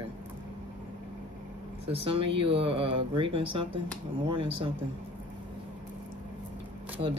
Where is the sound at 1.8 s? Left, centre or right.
Centre.